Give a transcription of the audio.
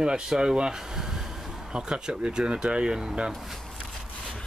Anyway, so I'll catch up with you during the day and.